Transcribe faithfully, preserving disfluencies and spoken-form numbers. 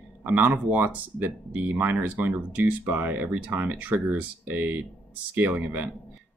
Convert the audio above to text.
Amount of watts that the miner is going to reduce by every time it triggers a scaling event.